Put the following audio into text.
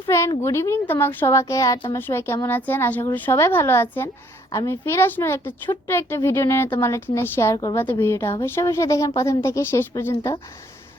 Friend, good evening তোমাকে সবাইকে। আর তোমরা সবাই কেমন আছেন? আশা করি সবাই ভালো আছেন। আমি ফিরে আসলো একটা ছোট্ট একটা ভিডিও নিয়ে তোমার ঠিনে শেয়ার করবো। তো ভিডিওটা অবশ্যই অবশ্যই দেখেন প্রথম থেকে শেষ পর্যন্ত।